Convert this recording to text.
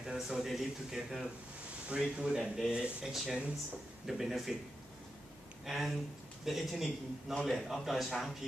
So they live together very good and they exchange the benefit. And the ethnic knowledge of Doi Chaang.